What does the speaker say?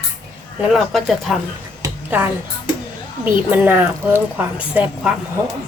แล้วเราก็จะทำการ บีบมะนาวเพิ่มความแซ่บความหอม